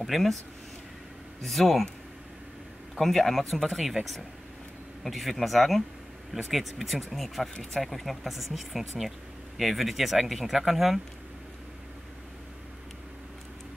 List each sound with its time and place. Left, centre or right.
0.0 s speech: centre
1.4 s speech: centre
3.0 s speech: centre